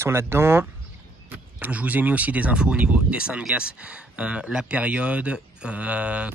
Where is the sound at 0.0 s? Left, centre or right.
Right.